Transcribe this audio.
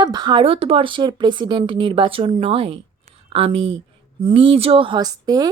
ভারতবর্ষের প্রেসিডেন্ট নির্বাচন নয়, আমি নিজ হস্তে।